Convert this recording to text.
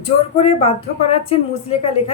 জোর করে বাধ্য করাচ্ছেন মুচলেকা লেখা।